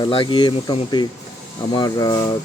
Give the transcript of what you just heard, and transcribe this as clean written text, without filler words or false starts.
লাগিয়ে মোটামুটি আমার।